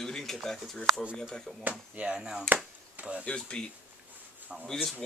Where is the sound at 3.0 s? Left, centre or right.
Right.